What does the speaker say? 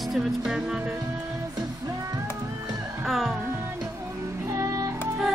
Too much Brad Mondo.